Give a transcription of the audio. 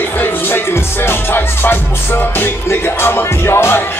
Favors making it sound tight. Spike, what's up, big nigga? I'ma be alright.